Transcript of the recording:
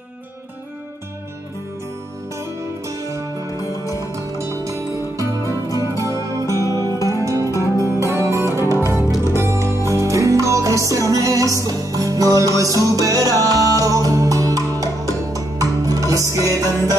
Tengo que ser honesto, no lo he superado. Y es que tanta